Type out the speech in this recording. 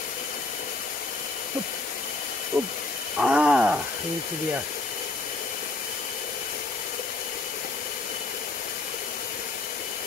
Up, up. Ah, itu dia.